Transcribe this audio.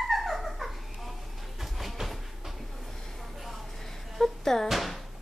What the?